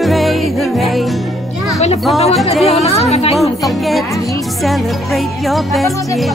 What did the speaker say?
Hooray, hooray. Of all the days we won't forget to celebrate your best year.